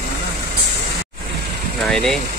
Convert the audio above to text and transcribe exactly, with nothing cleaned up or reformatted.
Nah, ini.